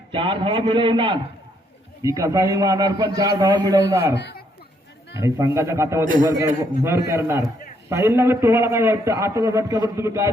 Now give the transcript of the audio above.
चार धावा मिळवणार. मी कसाही मारणार, पण चार धावा मिळवणार आणि संघाच्या खात्यामध्ये भर करणार. साहिल नागे, तुम्हाला काय वाटतं, आता फटक्यावर तुम्ही काय?